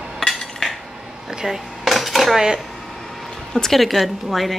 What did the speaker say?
Okay, try it. Let's get a good lighting.